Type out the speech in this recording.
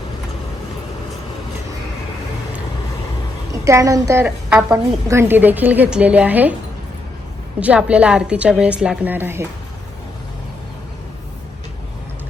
त्यानंतर आपण घंटी देखील घेतलेली आहे, जी आपल्याला आरतीच्या वेळेस लागणार आहे.